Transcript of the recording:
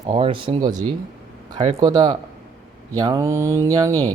are 쓴 거지. 갈 거다. 양양에.